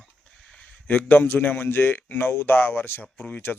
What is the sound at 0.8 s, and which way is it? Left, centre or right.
A man's voice, left.